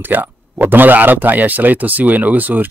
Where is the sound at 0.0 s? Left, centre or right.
Right.